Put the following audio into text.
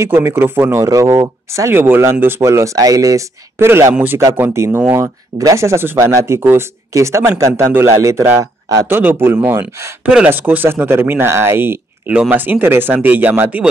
Micrófono rojo salió volando por los aires, pero la música continuó gracias a sus fanáticos que estaban cantando la letra a todo pulmón. Pero las cosas no terminan ahí. Lo más interesante y llamativo.